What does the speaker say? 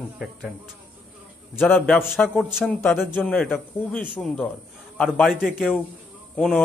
Disinfectant. যারা ব্যবসা করছেন তাদের জন্য এটা খুবই সুন্দর। আর বাড়িতে কেউ কোনো